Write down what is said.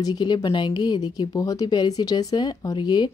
जी के लिए बनाएंगे। ये देखिए बहुत ही प्यारी सी ड्रेस है और ये।